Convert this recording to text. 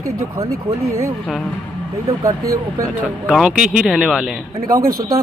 जो खानी खोली है। हाँ। लोग करते हैं। अच्छा, गांव के ही रहने वाले हैं? गांव के सुल्तान।